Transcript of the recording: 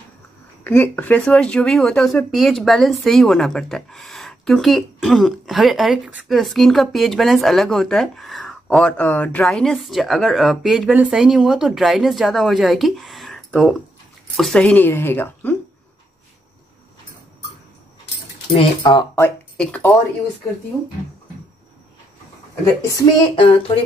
क्योंकि face wash जो भी होता है उसमें पीएच बैलेंस सही होना पड़ता है, क्योंकि हर एक स्किन का पीएच बैलेंस अलग होता है और ड्राइनेस, अगर पीएच बैलेंस सही नहीं हुआ तो ड्राइनेस ज़्यादा हो जाएगी, तो सही नहीं रहेगा। मैं एक और यूज़ करती हूँ। अगर इसमें थोड़ी।